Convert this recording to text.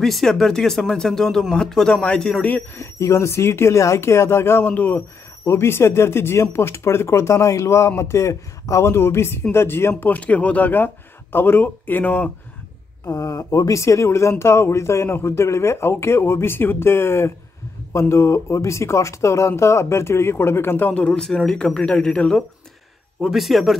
OBC ಅಭ್ಯರ್ಥಿಗೆ ಸಂಬಂಧಿಸಿದಂತೆ ಒಂದು ಮಹತ್ವದ ಮಾಹಿತಿ ನೋಡಿ. ಈಗ ಒಂದು CETಯಲ್ಲಿ ಆಯ್ಕೆಯಾದಾಗ ಒಂದು OBC ಅಭ್ಯರ್ಥಿ GM post ಪಡೆದುಕೊಳ್ತಾನ ಇಲ್ವಾ, ಮತ್ತು ಆ ಒಂದು OBCಯಿಂದ GM ಪೋಸ್ಟ್ಗೆ ಹೋದಾಗ ಅವರು ಏನು OBCಯಲ್ಲಿ ಉಳಿದ ಏನು ಹುದ್ದೆಗಳಿವೆ ಅವಕ್ಕೆ OBC ಹುದ್ದೆ ಒಂದು OBC ಕಾಸ್ಟ್ದವರ ಅಂತ ಅಭ್ಯರ್ಥಿಗಳಿಗೆ ಕೊಡಬೇಕಂತ ಒಂದು ರೂಲ್ಸ್ ಇದೆ ನೋಡಿ. ಕಂಪ್ಲೀಟಾಗಿ ಡೀಟೇಲು OBC ಅಭ್ಯರ್ಥಿ.